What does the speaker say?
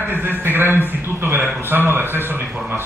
De este gran Instituto Veracruzano de Acceso a la Información.